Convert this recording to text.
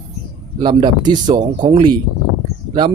ลำดับที่ 2 ของลีก ลำ